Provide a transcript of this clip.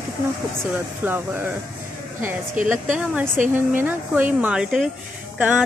कितना खूबसूरत फ्लावर है इसके। लगता है हमारे सहन में ना कोई माल्टे का।